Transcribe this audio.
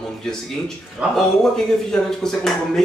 No dia seguinte, ou aquele refrigerante que você comprou meio.